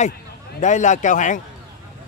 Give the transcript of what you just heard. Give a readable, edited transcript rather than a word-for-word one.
Đây là kèo hẹn.